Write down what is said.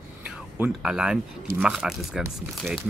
Und allein die Machart des Ganzen gefällt mir.